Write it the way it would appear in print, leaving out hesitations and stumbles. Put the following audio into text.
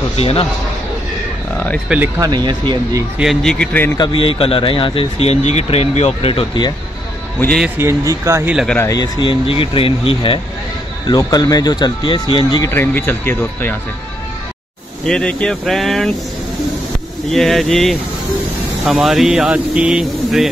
होती है ना, इस पे लिखा नहीं है CNG। CNG की ट्रेन का भी यही कलर है, यहाँ से CNG की ट्रेन भी ऑपरेट होती है। मुझे ये CNG का ही लग रहा है, ये CNG की ट्रेन ही है, लोकल में जो चलती है CNG की ट्रेन भी चलती है दोस्तों यहाँ से। ये देखिए फ्रेंड्स, ये है जी हमारी आज की ट्रेन।